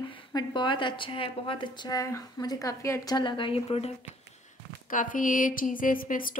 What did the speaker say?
But बहुत अच्छा है, बहुत अच्छा है, मुझे काफ़ी अच्छा लगा ये प्रोडक्ट। काफ़ी ये चीज़ें इसमें।